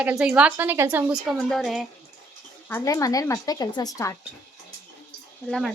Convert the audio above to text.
ಕೆಲಸ ಇವಾಗ ತಾನೇ ಕೆಲಸ ಮುಗಿಸ್ಕೊಂಡ್ ಬಂದವ್ರೆ. ಆಗಲೇ ಮನೇಲಿ ಮತ್ತೆ ಕೆಲಸ ಸ್ಟಾರ್ಟ್ ಎಲ್ಲ.